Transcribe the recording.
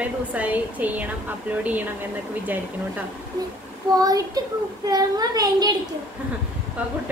ദിവസമായി ചെയ്യണം, അപ്ലോഡ് ചെയ്യണം എന്നൊക്കെ വിചാരിക്കണം കേട്ടോ. പോയിട്ട് കുപ്പികളുമ്പോ പെയിന്റ് അടിക്കും. അപ്പൊ.